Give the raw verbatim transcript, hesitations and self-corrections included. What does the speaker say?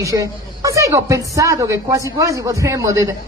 Dice, ma sai che ho pensato che quasi quasi potremmo...